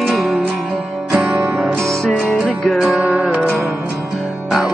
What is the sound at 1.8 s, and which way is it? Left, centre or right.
Music, centre.